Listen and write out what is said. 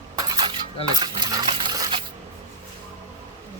Alex.